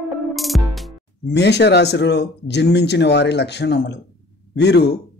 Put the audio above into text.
మేషరాశిలో జన్మించిన వారి లక్షణములు. వీరు